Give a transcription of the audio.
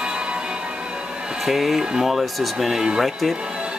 Okay, more or less has been erected.